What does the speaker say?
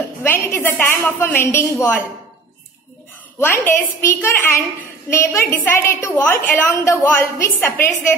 When it is the time of a mending wall. One day, speaker and neighbor decided to walk along the wall which separates their